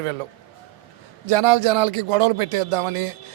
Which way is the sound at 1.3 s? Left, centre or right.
Right.